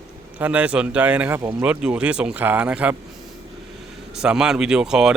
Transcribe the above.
ท่านใดสนใจนะครับผมรถอยู่ที่สงขลานะครับ สามารถวิดีโอคอล